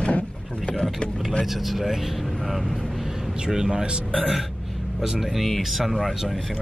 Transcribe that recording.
I'll probably go out a little bit later today. It's really nice. Wasn't any sunrise or anything.